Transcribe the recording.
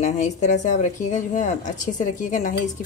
है। इस तरह से आप रखिएगा जो है, अच्छे से रखिएगा, ना ही इसकी।